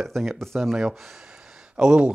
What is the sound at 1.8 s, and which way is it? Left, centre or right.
Speech, right.